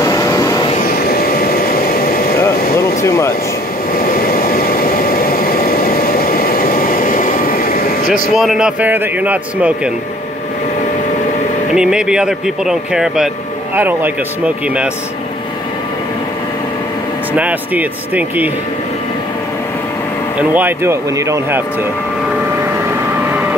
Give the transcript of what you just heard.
A little too much. Just want enough air that you're not smoking. I mean, maybe other people don't care, but I don't like a smoky mess. It's nasty, it's stinky, and why do it when you don't have to?